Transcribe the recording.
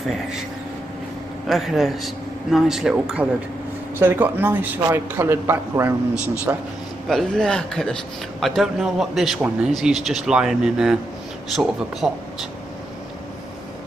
Fish. Look at this, nice little coloured. So they've got nice like coloured backgrounds and stuff. But look at this. I don't know what this one is. He's just lying in a sort of a pot.